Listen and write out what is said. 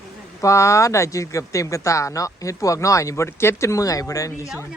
ป๊าด ได้จนเกือบเต็มกะต่าเนาะ เห็ดปวกน้อยนี่บ่เก็บจนเมื่อยพุ้นใด๋ จังซี่